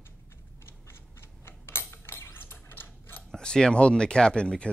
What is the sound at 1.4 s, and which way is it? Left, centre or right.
Mechanisms, left.